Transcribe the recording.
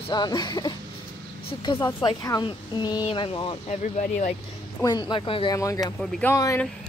Because that's like how me, my mom, everybody, like when like my grandma and grandpa would be gone.